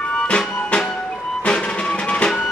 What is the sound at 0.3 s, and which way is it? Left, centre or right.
Music, left.